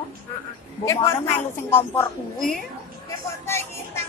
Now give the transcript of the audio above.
Heeh. Mbok melu sing kompor kuwi. Ki foto iki.